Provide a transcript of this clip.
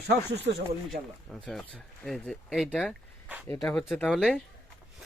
সব সুস্থ সবল ইনশাল্লাহ। আচ্ছা আচ্ছা, এই যে এইটা, এটা হচ্ছে তাহলে।